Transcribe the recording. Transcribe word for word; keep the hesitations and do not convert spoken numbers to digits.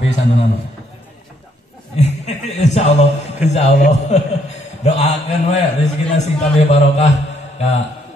Santunan. Insya Allah, insya Allah. Doakan we rezekina sing tambah barokah ka.